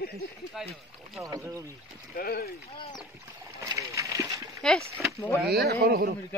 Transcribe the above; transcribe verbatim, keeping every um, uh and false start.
সৰু সৰু।